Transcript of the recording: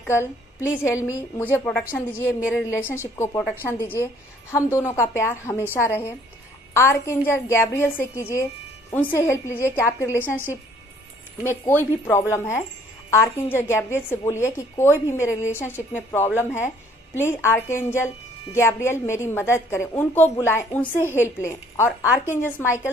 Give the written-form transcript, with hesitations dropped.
Please help me, मुझे protection दीजिए, मेरे रिलेशनशिप को प्रोटेक्शन दीजिए, हम दोनों का प्यार हमेशा रहे। आर्कएंजल गैब्रियल से कीजिए, उनसे हेल्प लीजिए कि आपके रिलेशनशिप में कोई भी प्रॉब्लम है। आर्कएंजल गैब्रियल से बोलिए कि कोई भी मेरे रिलेशनशिप में प्रॉब्लम है, प्लीज आर्कएंजल गैब्रियल मेरी मदद करें, उनको बुलाएं, उनसे हेल्प लें। और आर्कएंजल माइकल।